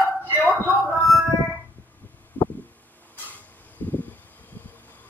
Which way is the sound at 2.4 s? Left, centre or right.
Left.